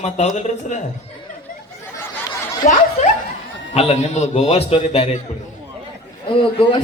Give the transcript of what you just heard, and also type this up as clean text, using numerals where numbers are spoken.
ಮತ್ತ ಹೌದಲ್ರಿ ಸರ್? ಯಾವ ಸರ್? ಅಲ್ಲ, ನಿಮ್ಮದು ಗೋವಾ ಸ್ಟೋರಿ ಬೇರೆ ಐತ್ ಬಿಡ್ರಿ. ಓ, ಗೋವಾ.